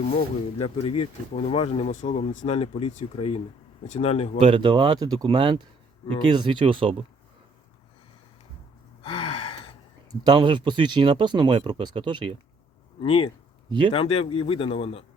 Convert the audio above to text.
Вимогою для перевірки уповноваженим особам Національної поліції України, Національної гвардії. Передавати документ, Ну. який засвідчує особу. Там вже в посвідченні написано моя прописка, теж є. Ні, Є? там, де і видано вона.